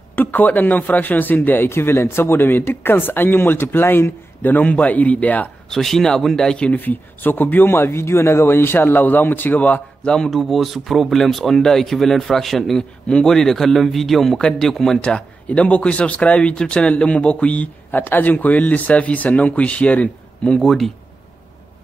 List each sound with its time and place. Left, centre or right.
0.1 s speech: left
1.7 s speech: left
5.7 s speech: centre
6.8 s speech: left
10.0 s a man's voice: centre
15.0 s speech: centre
20.6 s a man's voice: centre